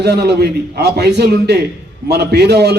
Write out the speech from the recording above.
ఖజానాలో పోయింది. ఆ పైసలు ఉంటే మన పేదవాళ్ళు.